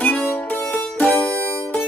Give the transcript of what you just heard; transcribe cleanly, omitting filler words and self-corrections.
(no speech)